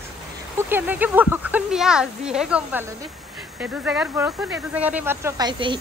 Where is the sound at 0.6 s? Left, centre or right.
Centre.